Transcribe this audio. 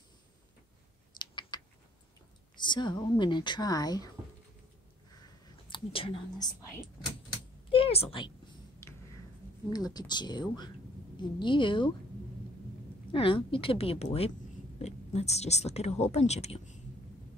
So I'm going to try. Let me turn on this light. There's a light. Let me look at you. And you, I don't know, you could be a boy, but let's just look at a whole bunch of you.